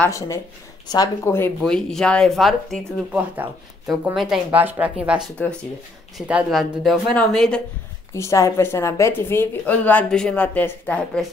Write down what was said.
Né? Sabe correr boi e já levaram o título do portal. Então comenta aí embaixo para quem vai a sua torcida. Você tá do lado do Delvano Almeida, que está representando a BetVip, ou do lado do Júnior Laterça, que está representando